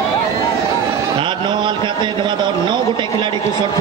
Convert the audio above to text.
और नौ खाते नवा दो 9 गोटे खिलाड़ी को शॉट।